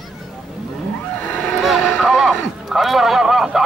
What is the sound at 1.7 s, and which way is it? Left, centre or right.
Vehicle, centre.